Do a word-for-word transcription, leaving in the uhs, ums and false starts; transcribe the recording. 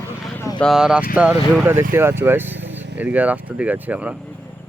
তা রাস্তার ভিউটা দেখতে পাচ্ছি গাইস, এদিকে রাস্তার দিকে আছি আমরা।